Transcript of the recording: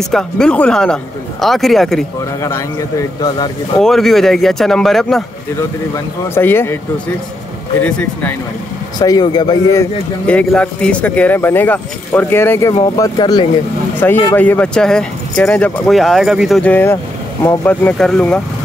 इसका बिल्कुल हाँ ना, आखिरी आखिरी। और अगर आएंगे तो 1-2 हज़ार की और भी हो जाएगी। अच्छा नंबर है अपना? 0314 सही है। 8263691। सही हो गया भाई। ये 1,30,000 का कह रहे हैं बनेगा और कह रहे हैं कि मोहब्बत कर लेंगे। सही है भाई, ये बच्चा है, कह रहे हैं जब कोई आएगा भी तो जो है ना मोहब्बत में कर लूँगा।